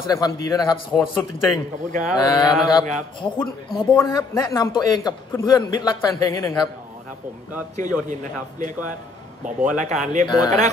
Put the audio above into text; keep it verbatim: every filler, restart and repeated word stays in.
แสดงความยินดีด้วยนะครับโหดสุดจริง ขอบคุณครับ ๆอ่านะครับ ขอบคุณครับ ขอคุณหมอโบนะครับ แนะนำตัวเองกับเพื่อนๆมิตรรักแฟนเพลงนิดนึงครับ อ๋อครับผมก็ชื่อโยธินนะครับ เรียกว่าหมอโบ๊ทละกันเรียกโบ๊ทก็ได้